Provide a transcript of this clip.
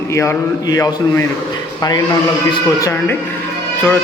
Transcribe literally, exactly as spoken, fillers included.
ఈ హాల్ ఈ హౌస్ను మీరు పరిగణనలోకి తీసుకొచ్చా అండి. చూడొచ్చు.